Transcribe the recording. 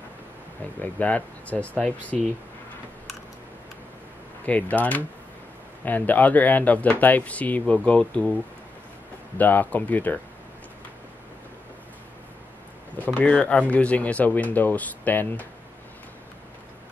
Like that. It says Type C. Okay, done. And the other end of the Type C will go to the computer. The computer I'm using is a Windows 10.